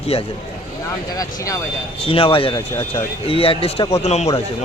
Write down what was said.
কি আছে? নাম জায়গা চীনা বাজার। চীনা বাজার আছে। আচ্ছা, এই অ্যাড্রেসটা কত নম্বর আছে?